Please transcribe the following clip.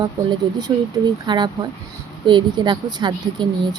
করলে যদি শরীর টরীর খারাপ হয়। তো এদিকে দেখো ছাদ থেকে নিয়ে।